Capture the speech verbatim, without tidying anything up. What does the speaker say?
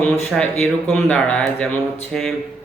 সমস্যা এরকম দাঁড়ায়, যেমন হচ্ছে।